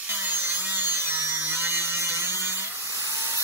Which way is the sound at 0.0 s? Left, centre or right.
Right.